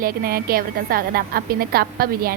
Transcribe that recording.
നിങ്ങൾക്ക് ഏവർക്കും സ്വാഗതം. അപ്പം ഇന്ന് കപ്പ ബിരിയാണി.